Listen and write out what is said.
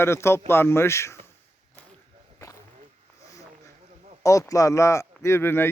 Toplanmış otlarla birbirine.